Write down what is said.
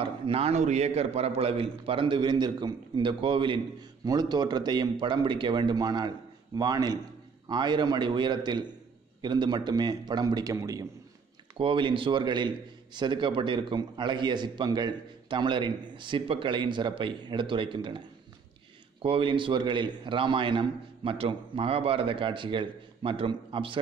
400 acre பரப்பளவில் பரந்து விரிந்திருக்கும் இந்த கோவிலின் முழு தோற்றத்தையும் படம் பிடிக்க வேண்டுமானால் வானில் 1000 அடி உயரத்தில் இருந்து மட்டுமே படம் பிடிக்க முடியும். கோவிலின் சுவர்களில் செதுக்கப்பட்டிருக்கும் அழகிய சிற்பங்கள் தமிழரின் சிற்பக்கலையின் சிறப்பை எடுத்துரைக்கின்றன. கோவிலின் சுவர்களில் ராமாயணம் மற்றும் மகாபாரத காட்சிகள் மற்றும்.